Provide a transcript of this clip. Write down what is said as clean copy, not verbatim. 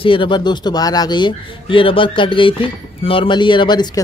ये रबर दोस्तों बाहर आ गई है, ये रबर कट गई थी। नॉर्मली ये रबर इसके